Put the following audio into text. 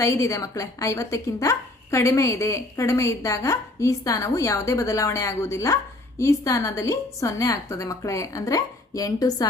ಐದಿದೆ ಮಕ್ಕಳೇ, 50ಕ್ಕಿಂತ ಕಡಿಮೆ ಇದೆ. ಕಡಿಮೆ ಇದ್ದಾಗ ಈ ಸ್ಥಾನವು ಯಾವುದೇ ಬದಲಾವಣೆ ಆಗುವುದಿಲ್ಲ. ಈ ಸ್ಥಾನದಲ್ಲಿ 0 ಆಗ್ತದೆ ಮಕ್ಕಳೇ. ಅಂದರೆ 8.